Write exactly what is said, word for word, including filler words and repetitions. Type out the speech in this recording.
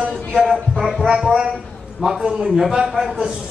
Tiga peraturan maka menyebabkan kesusahan.